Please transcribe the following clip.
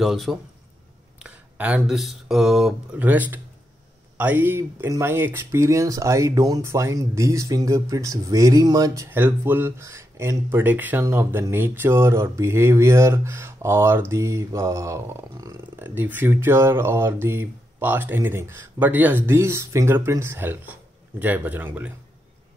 Also. And this rest, in my experience, I don't find these fingerprints very much helpful in prediction of the nature or behavior or the future or the past, anything. But yes, these fingerprints help. Jai Bajrangbali.